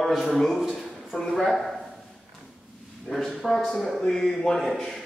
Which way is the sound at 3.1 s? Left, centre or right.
Centre.